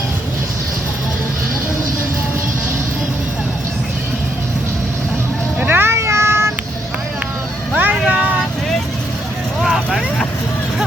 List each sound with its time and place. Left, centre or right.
5.5 s a sound: right
7.7 s vehicle: right
9.6 s vehicle: centre